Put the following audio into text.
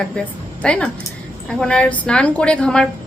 লাগবে, তাই না? এখন আর স্নান করে ঘামার।